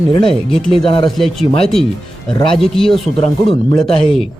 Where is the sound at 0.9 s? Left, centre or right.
Left.